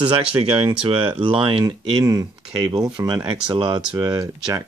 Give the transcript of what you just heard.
This is actually going to a line-in cable from an XLR to a jack.